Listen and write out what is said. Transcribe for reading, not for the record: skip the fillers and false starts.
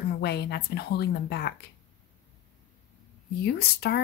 Way and that's been holding them back. You start